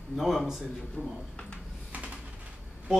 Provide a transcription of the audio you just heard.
Não é uma cereja para o malte.